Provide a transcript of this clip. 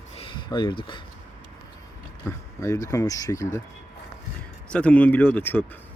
Ayırdık. Ayırdık ama şu şekilde. Zaten bunun bloğu da çöp.